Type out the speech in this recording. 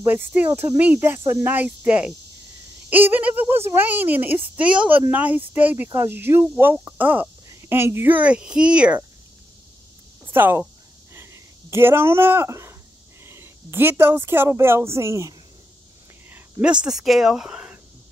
But still, to me, that's a nice day. Even if it was raining, it's still a nice day because you woke up and you're here. So get on up. Get those kettlebells in. Mr. Scale.